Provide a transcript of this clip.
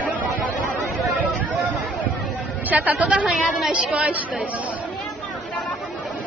Já tá todo arranhado nas costas.